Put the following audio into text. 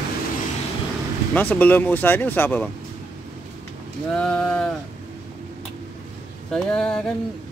Emang sebelum usaha ini usaha apa, Bang? Ya, saya kan.